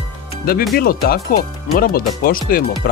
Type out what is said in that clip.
Da bi bilo tako, moramo da poštujemo